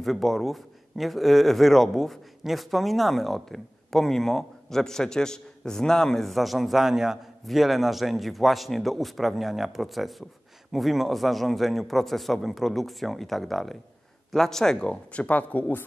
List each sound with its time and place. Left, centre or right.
0.0 s a man's voice: centre
14.9 s speech: left